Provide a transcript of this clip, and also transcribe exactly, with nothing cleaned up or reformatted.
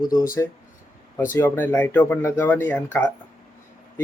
હશે. પછી આપણે લાઇટો પણ લગાવવાની અને.